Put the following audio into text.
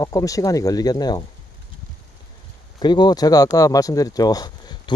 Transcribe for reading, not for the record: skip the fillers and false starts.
조금 시간이 걸리겠네요. 그리고 제가 아까 말씀드렸죠.